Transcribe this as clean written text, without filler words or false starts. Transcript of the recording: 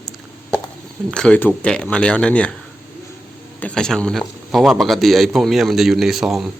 มันเคยถูกแกะมาแล้วนะเนี่ย แต่ก็ช่างมันเถอะเพราะว่าปกติไอ้พวกเนี้ยมันจะอยู่ในซอง